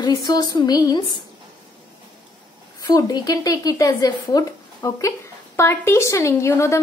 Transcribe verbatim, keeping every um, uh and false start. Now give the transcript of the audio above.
Resource means food. You can take it as a food. Okay. Partitioning, you know the